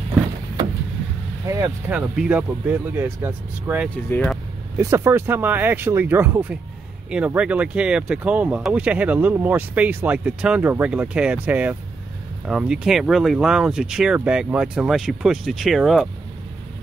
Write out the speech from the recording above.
Cab's kind of beat up a bit. Look at it, it's got some scratches there. It's the first time I actually drove in a regular cab Tacoma. I wish I had a little more space like the Tundra regular cabs have. You can't really lounge the chair back much unless you push the chair up.